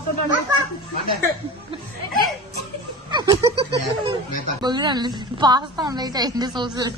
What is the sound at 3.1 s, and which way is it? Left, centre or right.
A woman's voice, centre.